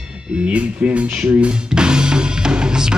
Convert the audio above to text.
Infantry.